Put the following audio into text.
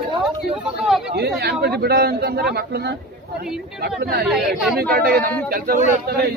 ಏನ್ ಯಾಕೆ ಬಿಡ ಅಂತಂದ್ರೆ ಮಕ್ಕಳನ್ನ ಟೈಮಿಂಗ್ ಕರೆಕ್ಟಾಗಿ ನಮ್ಗೆ ಕೆಲಸಗಳು ಇರ್ತವೆ.